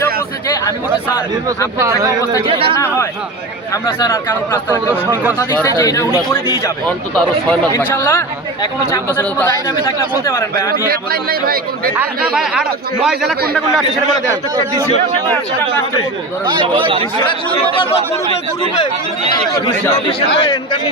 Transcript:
বলছে যে আমি বলছি স্যার আপনার থাকা অবস্থা যদি না হয় আমরা স্যার আর কারো রাস্তা উনি কথা দিচ্ছে যে এটা উনি করে দিয়ে যাবে। অন্তত আরো 6 মাস বাকি। ইনশাল্লাহ এখনো আপনাদের কোনো দাবি দাবি থাকলে বলতে পারেন ভাই। আমি আর না ভাই, আর 9 জেলা কোনটা কোনটা আছে সেটা বলে দেন।